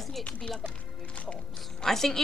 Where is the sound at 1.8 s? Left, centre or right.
Centre.